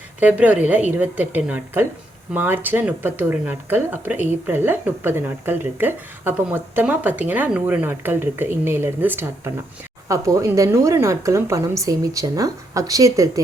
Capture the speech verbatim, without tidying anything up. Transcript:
ஃபெப்ரவரியில் இருபத்தெட்டு நாட்கள், மார்ச்சில் முப்பத்தோரு நாட்கள், அப்புறம் ஏப்ரலில் முப்பது நாட்கள் இருக்குது. அப்போ மொத்தமாக பார்த்தீங்கன்னா நூறு நாட்கள் இருக்குது இன்னையிலேருந்து ஸ்டார்ட் பண்ணால். அப்போது இந்த நூறு நாட்களும் பணம் சேமிச்சேன்னா அக்ஷய திருதியை.